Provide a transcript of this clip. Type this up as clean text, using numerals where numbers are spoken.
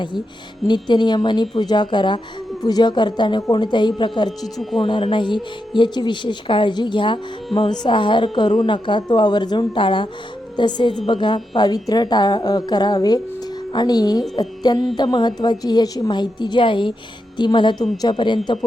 नाही. नित्यनियमाने पूजा करा. पूजा करताना कोणत्याही प्रकारची चूक होणार नाही याची विशेष काळजी घ्या. मांसाहार करू नका, तो आवर्जून टाळा. तसेच बघा, पावित्र्य करावे. आणि अत्यंत महत्त्वाची ही अशी माहिती जी आहे ती मला तुमच्यापर्यंत.